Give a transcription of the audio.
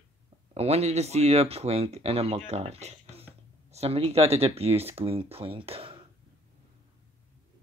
I wanted to see the prank and oh my god. Somebody got the debut screen prank.